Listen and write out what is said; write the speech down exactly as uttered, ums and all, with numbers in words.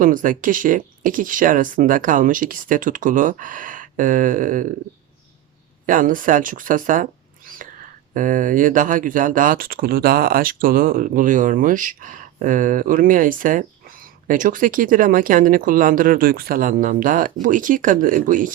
Aklımızdaki kişi iki kişi arasında kalmış. İkisi de tutkulu. Ee, yalnız Selçuk Sasa daha güzel, daha tutkulu, daha aşk dolu buluyormuş. Ee, Urmia ise çok zekidir ama kendini kullandırır duygusal anlamda. Bu iki kadı, bu iki